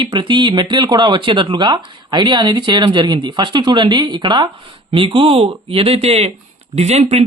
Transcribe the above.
ప్రతి మెటీరియల్ కూడా వచ్చేటట్లుగా ఐడియా అనేది చేయడం జరిగింది. ఫస్ట్ చూడండి, ఇక్కడ మీకు ఏదైతే డిజైన్ ప్రింట్.